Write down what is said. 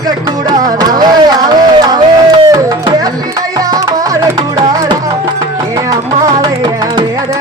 கூடாதா? வேப்பிலையா மாறக்கூடாதா? என் அம்மாவை.